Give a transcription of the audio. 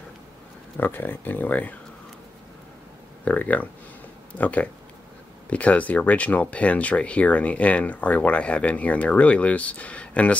Okay, anyway, there we go. Okay, because the original pins right here in the end are what I have in here, and they're really loose, and the